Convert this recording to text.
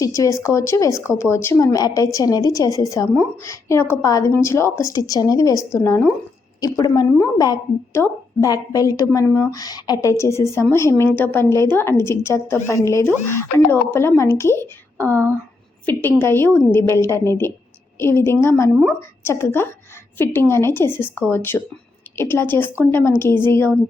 Stitch వేసుకోవచ్చు, వేసుకోకపోవచ్చు. మనం attach అనేది చేసేసాము. నేను ఒక పాదం ఇంచులో ఒక స్టిచ్ అనేది వేస్తున్నాను. ఇప్పుడు మనము బ్యాక్ బెల్ట్ మనము అటాచ్ చేసేసాము. హెమ్మింగ్తో పని లేదు అండ్ జిగ్జాగ్తో పని లేదు. అండ్ లోపల మనకి ఫిట్టింగ్ అయ్యి ఉంది బెల్ట్ అనేది. ఈ విధంగా మనము చక్కగా ఫిట్టింగ్ అనేది చేసేసుకోవచ్చు. ఇట్లా చేసుకుంటే మనకి ఈజీగా ఉంటుంది.